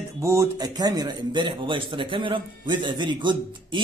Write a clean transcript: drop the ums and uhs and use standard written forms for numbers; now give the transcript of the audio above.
Bought a camera، امبارح بابا اشترى كاميرا with a very good.